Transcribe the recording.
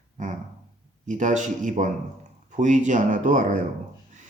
2-2번 보이지 않아도 알아요.